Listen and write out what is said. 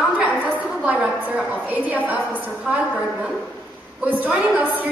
Founder and Festival Director of ADFF, Mr. Kyle Bergman, who is joining us here.